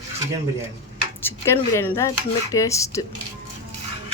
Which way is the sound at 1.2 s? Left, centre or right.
Centre.